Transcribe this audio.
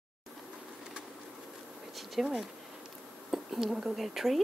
What you doing? You want to go get a treat?